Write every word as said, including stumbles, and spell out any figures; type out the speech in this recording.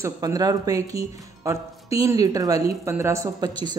सौ पंद्रह रुपये की और तीन लीटर वाली पंद्रह सौ पच्चीस।